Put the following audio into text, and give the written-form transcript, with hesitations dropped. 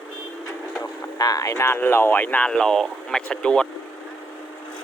ไอ้หน้าหล่อ ไอ้หน้าหล่อ แม็กซ์สจ๊วต